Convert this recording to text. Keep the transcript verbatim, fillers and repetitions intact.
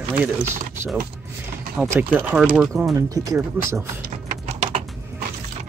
It is, so I'll take that hard work on and take care of it myself.